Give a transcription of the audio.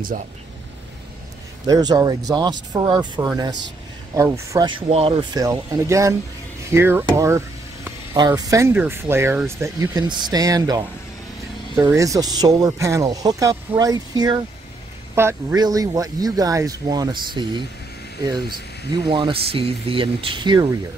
Up. There's our exhaust for our furnace, our fresh water fill, and again, here are our fender flares that you can stand on. There is a solar panel hookup right here, but really what you guys want to see is you want to see the interior.